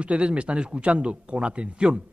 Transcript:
Ustedes me están escuchando con atención.